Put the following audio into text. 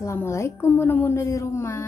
Assalamualaikum bunda-bunda di rumah.